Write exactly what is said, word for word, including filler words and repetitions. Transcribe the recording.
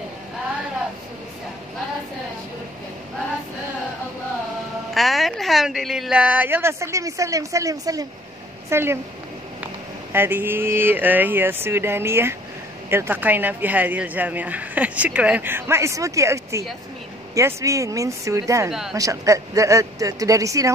Arab susah, bahasa syurga, bahasa Allah. الحمد لله. يلا سلمي سلم سلم سلم سلم. هذه هي السودانية، التقينا في هذه الجامعة. شكرا. ما اسمك يا أختي؟ ياسمين. ياسمين من السودان. ما شاء الله. تدرسين.